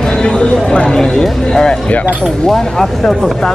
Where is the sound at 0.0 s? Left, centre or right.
Left.